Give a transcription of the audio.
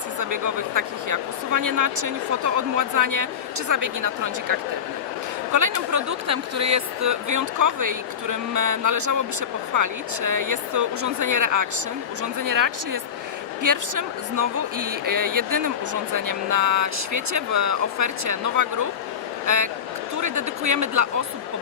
Zabiegowych takich jak usuwanie naczyń, fotoodmładzanie czy zabiegi na trądzik aktywny. Kolejnym produktem, który jest wyjątkowy i którym należałoby się pochwalić, jest urządzenie Reaction. Urządzenie Reaction jest pierwszym znowu i jedynym urządzeniem na świecie w ofercie Nova Group, który dedykujemy dla osób po